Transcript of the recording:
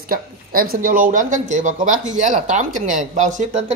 Em xin giao lưu đến các anh chị và cô bác với giá là 800.000, bao ship đến các.